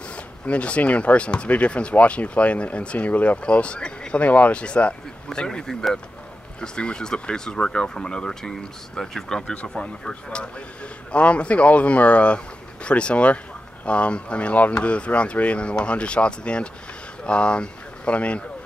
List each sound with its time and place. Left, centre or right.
0.1 s speech: left
11.1 s speech: left